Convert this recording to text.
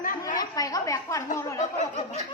ไปเขาแบกก้อนหัวเลยแล้วก็เรา